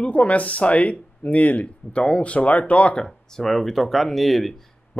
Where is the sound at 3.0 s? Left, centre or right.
Centre.